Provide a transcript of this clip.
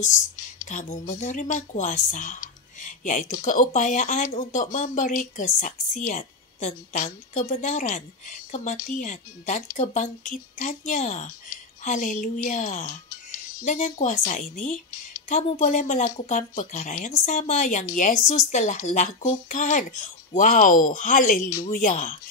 Kamu menerima kuasa, iaitu keupayaan untuk memberi kesaksian tentang kebenaran, kematian dan kebangkitannya. Haleluya. Dengan kuasa ini, kamu boleh melakukan perkara yang sama yang Yesus telah lakukan. Wow, haleluya.